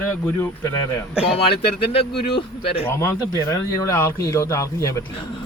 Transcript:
ഗുരു പെരേരയാണ്. കോമാളിത്തരത്തിന്റെ ഗുരു Pereira. കോമാളത്തെ Pereira ചെയ്യുന്ന ആർക്കും ഈ ലോകത്ത് ആർക്കും ചെയ്യാൻ പറ്റില്ല.